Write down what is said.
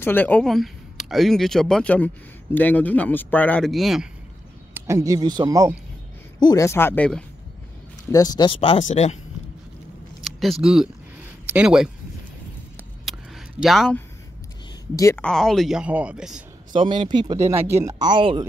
Till they open, you can get you a bunch of them. They ain't gonna do nothing but sprout out again and give you some more. Ooh, that's hot, baby. That's spicy there. That's good. Anyway, y'all get all of your harvest. So many people, they're not getting all.